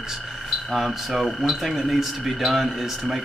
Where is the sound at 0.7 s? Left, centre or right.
Centre.